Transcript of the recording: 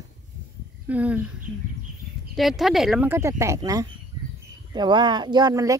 แต่ถ้าเด็ดแล้วมันก็จะแตกนะ แต่ว่ายอดมันเล็ก